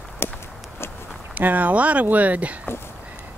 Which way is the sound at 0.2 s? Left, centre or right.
Left.